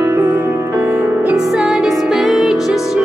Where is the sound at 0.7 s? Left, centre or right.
Right.